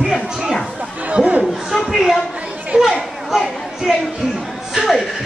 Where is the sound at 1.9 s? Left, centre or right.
Centre.